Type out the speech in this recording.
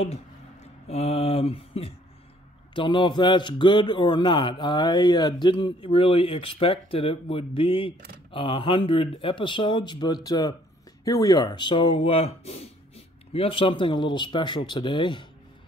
Don't know if that's good or not. I didn't really expect that it would be 100 episodes, but here we are. So we have something a little special today.